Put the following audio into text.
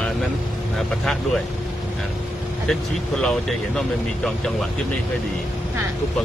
นั้นนะปะทะด้วยนะเช่นชีวิตคนเราจะเห็นว่ามันมีจังหวะที่ไม่ค่อยดี ทุกคน